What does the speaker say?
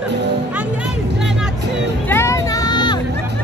And here is Jenna too. Jenna!